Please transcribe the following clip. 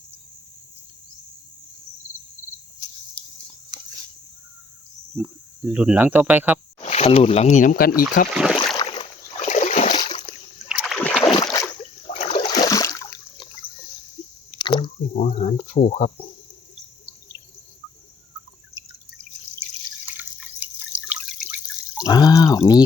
ลุ้นหลังต่อไปครับ มาลุ้นหลังนี้นำกันอีกครับ โอ้ย หัวอาหารฟูครับ อ้าว มี